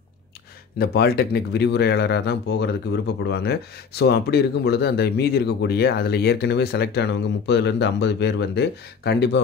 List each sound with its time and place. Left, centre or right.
0.7 s speech: left